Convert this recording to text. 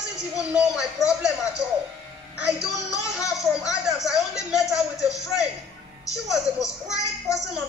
Even know my problem at all. I don't know her from Adams. I only met her with a friend. She was the most quiet person on.